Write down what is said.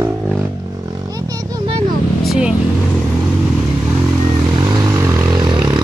Este es tu hermano. Sí.